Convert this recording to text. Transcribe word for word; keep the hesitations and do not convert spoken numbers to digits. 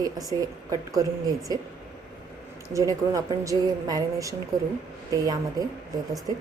असे कट करून घ्यायचे, जेणेकरून आपण जे मॅरिनेशन करू ते यामध्ये व्यवस्थित.